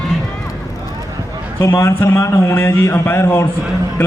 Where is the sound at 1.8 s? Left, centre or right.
Left.